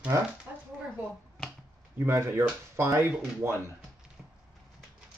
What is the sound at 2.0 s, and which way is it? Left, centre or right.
Speech, right.